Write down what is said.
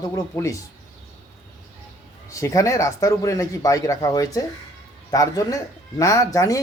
কতগুলো পুলিশ সেখানে রাস্তার উপরে নাকি বাইক রাখা হয়েছে, তার জন্যে না জানিয়ে।